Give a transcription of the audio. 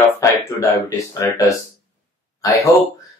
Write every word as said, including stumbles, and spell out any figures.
Of type two diabetes mellitus. I hope.